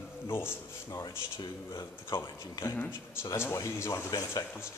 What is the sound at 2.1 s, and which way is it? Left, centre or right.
Speech, left.